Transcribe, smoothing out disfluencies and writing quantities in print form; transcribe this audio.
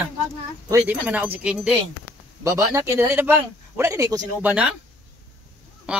Uy, di man manaog si Candy. Baba na, Candy, dali na bang. Wala din ko sinuba na.